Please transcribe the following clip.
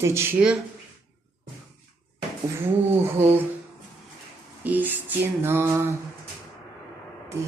Тече в угол і стіна.